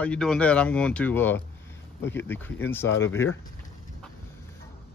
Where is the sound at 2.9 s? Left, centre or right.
Left.